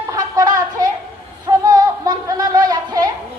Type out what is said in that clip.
ভাগ করা আছে, শ্রম মন্ত্রণালয় আছে।